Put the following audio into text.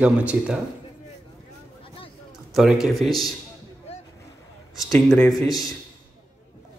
Machita, Toreke fish, stingray fish.